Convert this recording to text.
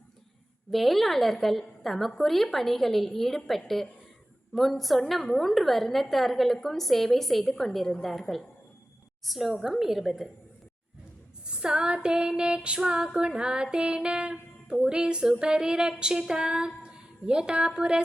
வேளாளர்கள் தமக்குரிய பணிகளில் ஈடுபட்டு முன் சொன்ன மூன்று வருணத்தார்களுக்கும் சேவை செய்து கொண்டிருந்தார்கள். ஸ்லோகம் 20. சாதேனேக்ஷ்வாகுநாதேன புரி சுபரிரக்ஷிதா யதா.